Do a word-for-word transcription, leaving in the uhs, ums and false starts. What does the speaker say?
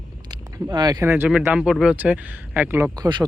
এখানে জমির দাম পড়বে হচ্ছে এক লক্ষ।